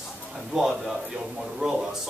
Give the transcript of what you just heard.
很多的有 Motorola。